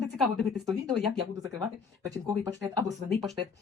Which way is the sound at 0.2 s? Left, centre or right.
Centre.